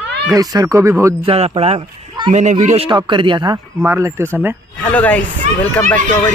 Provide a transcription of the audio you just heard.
Guys sir को भी बहुत ज़्यादा पड़ा, मैंने वीडियो स्टॉप कर दिया था मार लगते समय। Hello guys, welcome back to our.